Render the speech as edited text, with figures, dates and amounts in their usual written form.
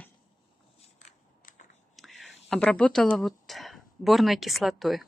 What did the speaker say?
Обработала вот борной кислотой.